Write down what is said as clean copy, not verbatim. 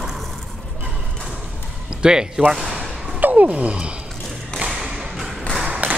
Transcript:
对，西瓜，咚。